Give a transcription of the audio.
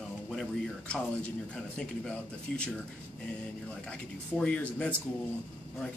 Whatever year of college, and you're kind of thinking about the future, and you're like, I could do 4 years of med school, or I could